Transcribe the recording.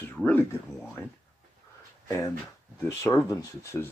Is really good wine. And the servants, it says,